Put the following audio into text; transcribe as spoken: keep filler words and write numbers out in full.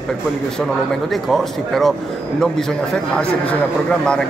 Per quelli che sono l'aumento dei costi, però non bisogna fermarsi, bisogna programmare.